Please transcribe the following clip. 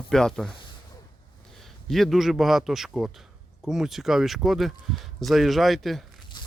П'ята. Є дуже багато шкод. Кому цікаві шкоди, заїжджайте.